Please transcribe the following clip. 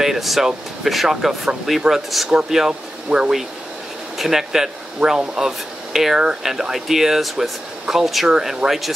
So Vishakha from Libra to Scorpio, where we connect that realm of air and ideas with culture and